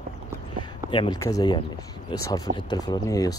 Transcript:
اعمل كذا يعمل، اسهر في الحتة الفلانية.